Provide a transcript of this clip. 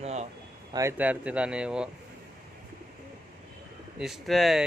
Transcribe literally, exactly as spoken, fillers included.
ಆಯ್ತಾ ಇರ್ತೀರ ನೀವು. ಇಷ್ಟೇ.